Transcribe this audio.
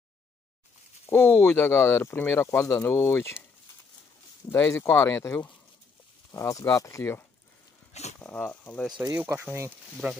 Cuida, galera. Primeira quadra da noite. 10h40, viu? As gatas aqui, ó. Olha isso aí, o cachorrinho branco.